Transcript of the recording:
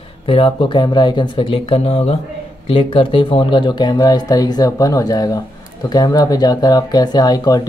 फिर आपको camera icons पे क्लिक करना होगा। क्लिक करते ही फ़ोन का जो कैमरा इस तरीके से ओपन हो जाएगा। तो कैमरा पे जाकर आप कैसे हाई क्वालिटी।